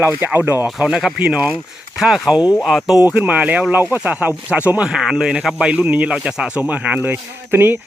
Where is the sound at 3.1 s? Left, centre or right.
Centre.